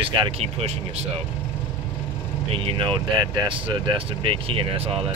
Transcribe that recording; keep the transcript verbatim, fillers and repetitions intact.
Just gotta keep pushing yourself. And you know that that's the that's the big key, and that's all that.